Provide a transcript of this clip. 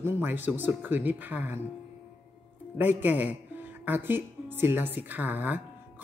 มุ่งหมายสูงสุดคือนิพพาน ได้แก่ อาทิศีลสิกขา